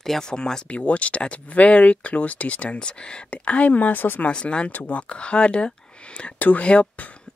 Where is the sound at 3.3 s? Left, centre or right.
Left.